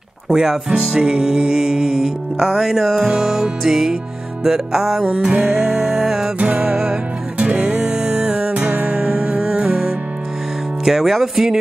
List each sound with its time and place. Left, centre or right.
0.3 s music: centre
5.1 s music: right
5.8 s music: centre
6.3 s music: right
10.9 s music: centre